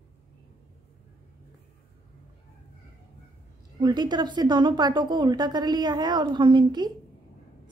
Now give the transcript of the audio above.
उल्टी तरफ से दोनों पार्टों को उल्टा कर लिया है और हम इनकी